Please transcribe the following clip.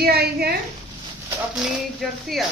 आई है अपनी Jersey I.